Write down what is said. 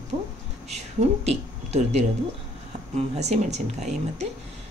ಶುಂಠಿ ತುರಿದಿರೋದು, ಹಸಿಮೆಣಸಿನ್ಕಾಯಿ ಮತ್ತು.